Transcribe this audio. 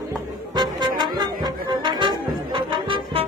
(no speech)